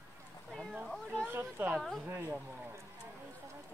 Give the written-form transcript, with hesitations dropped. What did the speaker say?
あのツーショットはずるいよ、もう。